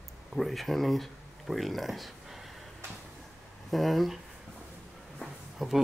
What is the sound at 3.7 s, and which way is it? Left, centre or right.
Speech, centre.